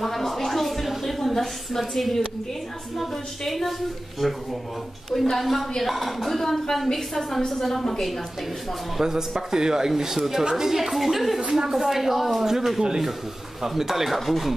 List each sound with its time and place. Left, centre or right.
0.0 s a sound: centre
1.8 s a woman's voice: centre
5.1 s a woman's voice: centre
5.4 s a woman's voice: centre
9.0 s a man's voice: centre
11.5 s a man's voice: centre